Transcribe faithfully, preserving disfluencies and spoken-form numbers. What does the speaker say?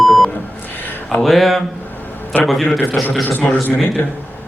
Певно. Але треба вірити в те, що ти щось можеш змінити.